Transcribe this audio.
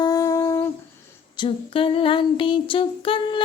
చుక్కల్లాంటి.